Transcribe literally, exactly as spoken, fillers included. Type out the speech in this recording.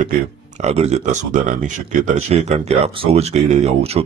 શકે. આગળ જતા સુધારાની શક્યતા છે, કારણ કે આપ સૌ જ કહી રહ્યા છો.